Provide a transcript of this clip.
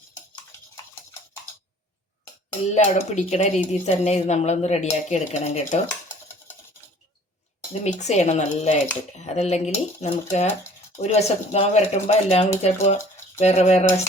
എല്ലായിടും പിടിക്കണ രീതിയിൽ തന്നെ ഇത് നമ്മളൊന്ന് റെഡിയാക്കി എടുക്കണം കേട്ടോ. ഇത് മിക്സ് ചെയ്യണം നല്ലതായിട്ട്. അതല്ലെങ്കിൽ നമുക്ക് ഒരു വശത്ത് നമ്മൾ പുരട്ടുമ്പോൾ എല്ലാം കൂടി ചിലപ്പോൾ വേറെ വേറെ.